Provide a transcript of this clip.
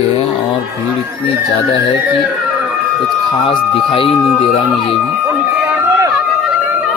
है और भीड़ इतनी ज़्यादा है कि कुछ खास दिखाई नहीं दे रहा मुझे भी।